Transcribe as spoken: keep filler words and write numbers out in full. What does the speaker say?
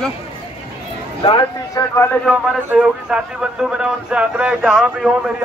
लाल T shirt वाले जो हमारे सहयोगी साथी बंधु, मेरा उनसे आग्रह है जहां भी हो मेरी।